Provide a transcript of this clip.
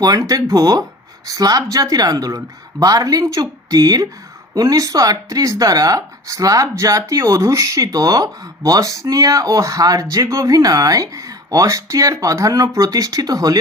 Point দেখব Slav জাতির আন্দোলন। বার্লিন চুক্তির 1938 দ্বারা স্লাভ জাতি অধ্যুষিত বসনিয়া ও হার্জেগোভিনায় অস্ট্রিয়ার প্রাধান্য প্রতিষ্ঠিত হলেও।